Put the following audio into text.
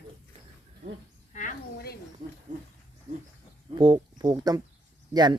หาหมู่ได้นี่ ผูกตำ ย่าน